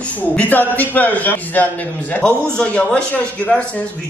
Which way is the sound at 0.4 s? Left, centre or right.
Left.